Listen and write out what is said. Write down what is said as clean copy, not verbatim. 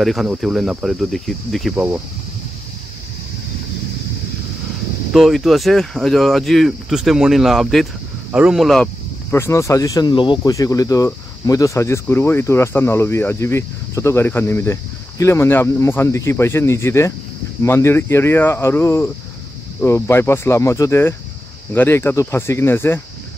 Gari khan uthibole napare tu dikhi pabo. To etu ase aji Tuesday morning la update. Aru moi la personal suggestion lobo koise koile to moi to suggest kuribo etu rasta nalobi aji bi choto gari khan nimite. Kile mane moikhan dikhi paise niche te mandir area aru bypass la majo te gari ekta tu phasi kene ase.